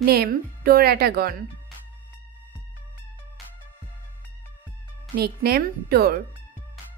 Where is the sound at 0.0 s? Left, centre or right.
Right.